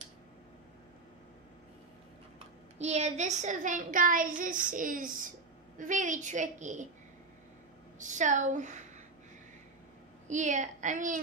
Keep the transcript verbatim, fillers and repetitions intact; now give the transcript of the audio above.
Yeah, this event, guys, this is very tricky. So, yeah, I mean,